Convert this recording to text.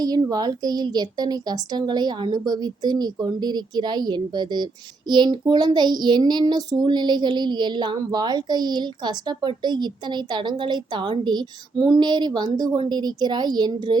வாழ்க்கையில் எத்தனை கஷ்டங்களை அனுபவித்து நீ கொண்டிருக்கிறாய் என்பது. என் குழந்தை என்னென்ன சூழ்நிலைகளில் எல்லாம் வாழ்க்கையில் கஷ்டப்பட்டு இத்தனை தடங்களை தாண்டி முன்னேறி வந்து கொண்டிருக்கிறாய் என்று.